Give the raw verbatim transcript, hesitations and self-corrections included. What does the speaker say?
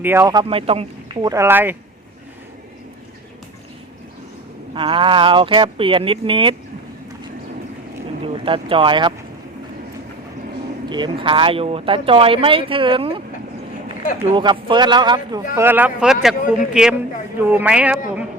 เดียวครับไม่ต้องพูดอะไร อ่าเอาแค่เปลี่ยนนิดนิดๆอยู่ตาจอยครับ เกมขาอยู่ตาจอยไม่ถึง อยู่กับเฟิร์สแล้วครับ อยู่เฟิร์สแล้วเฟิร์สจะคุมเกมอยู่ไหมครับผม